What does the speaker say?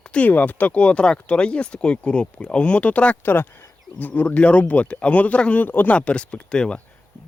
Перспектива в такого трактора є з такою коробкою, а в мототрактора для роботи. А в мототрактора одна перспектива.